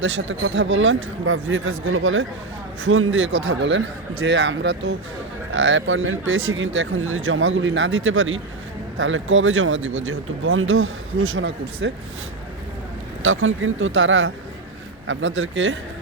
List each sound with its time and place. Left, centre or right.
0.0 s speech: right
13.2 s speech: right